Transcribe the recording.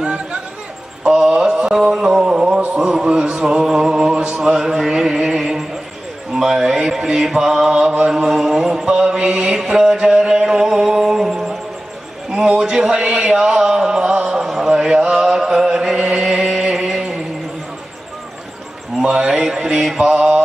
અશ્રુનો શુભ સ્વહે. મૈત્રી ભાવનું પવિત્ર ઝરણું મુજ હૈયામાં વયા કરે. મૈત્રી.